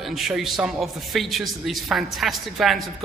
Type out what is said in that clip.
And show you some of the features that these fantastic vans have got.